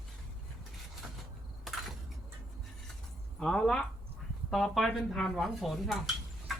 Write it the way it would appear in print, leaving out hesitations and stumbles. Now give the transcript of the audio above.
เอาละ ต่อไปเป็นฐานหวังผลค่ะ